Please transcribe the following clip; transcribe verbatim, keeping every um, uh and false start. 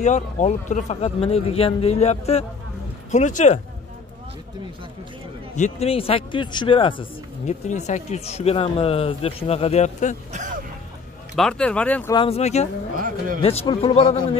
Tayyor, olib turib faqat minadigan deyilyapti. Pulichi? Yetti ming sakkiz yuz tushib berasiz. Yetti ming sakkiz yuz tushib beramiz deb shunaqa deyapti. Barter variant qilamizmi aka? Ha, qilaman. Necha pul puli bor odamga?